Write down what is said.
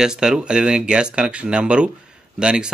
చేస్తారు. అదేవిధంగా gas connection number, దానికి.